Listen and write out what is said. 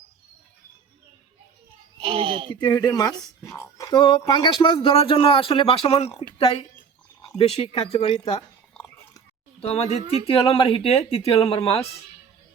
এই যে তৃতীয় হিটের মাছ। তো পাঙ্গাস মাছ ধরার জন্য আসলে বাসমানটাই বেশি কার্যকারিতা। তো আমাদের তৃতীয় নম্বর হিটে তৃতীয় নম্বর মাছ।